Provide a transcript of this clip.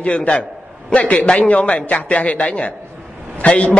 យើងទៅនេះគេដេញញោមឯម្ចាស់ផ្ទះគេដេញហើយ។